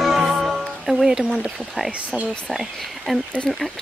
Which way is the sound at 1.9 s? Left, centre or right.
Right.